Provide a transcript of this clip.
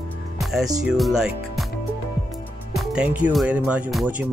as you like. Thank you very much for watching.